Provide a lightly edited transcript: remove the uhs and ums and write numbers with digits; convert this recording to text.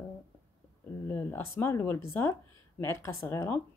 الأسمر اللي هو البزار، معلقه صغيرة.